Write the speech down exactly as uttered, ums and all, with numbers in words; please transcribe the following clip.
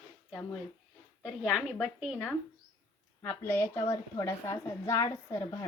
त्यामुळे. तर ही आम्ही बट्टी ना आपलं याच्यावर थोडासा असा जाडसर भर.